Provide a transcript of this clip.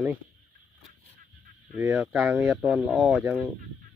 នេះវាការងារអត់ទាន់ល្អអញ្ចឹង។